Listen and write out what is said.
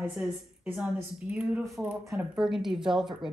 Is on this beautiful kind of burgundy velvet ribbon.